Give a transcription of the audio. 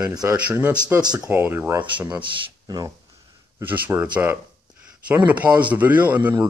Manufacturing. That's the quality of Roksan. That's, you know, it's just where it's at. So I'm going to pause the video and then we're